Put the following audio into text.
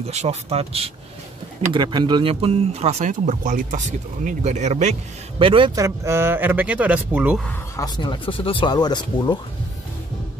Juga soft touch. Ini grab handle-nya pun rasanya tuh berkualitas gitu. Ini juga ada airbag. By the way, airbagnya itu ada 10. Khasnya Lexus itu selalu ada 10.